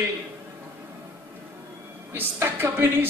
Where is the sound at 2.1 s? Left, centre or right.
Right.